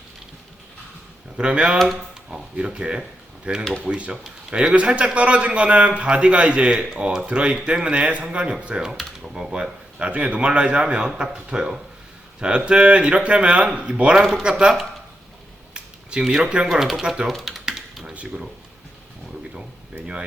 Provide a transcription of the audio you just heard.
자, 그러면 이렇게 되는 거 보이시죠? 그러니까 여기 살짝 떨어진 거는 body가 이제 들어있기 때문에 상관이 없어요. 이거 뭐 나중에 normalize 하면 딱 붙어요. 자, 여튼 이렇게 하면 이 뭐랑 똑같다? 지금 이렇게 한 거랑 똑같죠? 이런 식으로 여기도 메뉴.